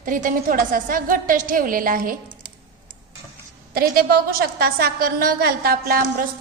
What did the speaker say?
तर इथं मी थोडासा असा घट्टच ठेवलेला आहे. तर इथे बघू शकता, साखर न घालता आपला आमरस.